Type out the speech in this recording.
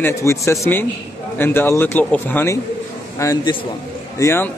With sesame and a little of honey, and this one yam.